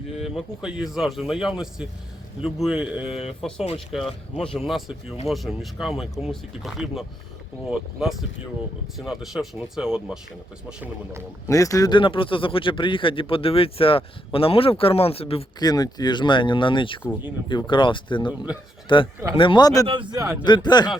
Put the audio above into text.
Макуха є завжди в наявності. Люби фасовочка, можемо насип'ю, можемо мішками, комусь які потрібно. От, насип'ю ціна дешевша, ну це от машина, тобто машинними нормами. Ну, якщо людина просто захоче приїхати і подивитися, вона може в карман собі вкинути жменю на ничку Вкинем. і вкрасти? Ну, Ну, бля, та нема де. Надо взяти.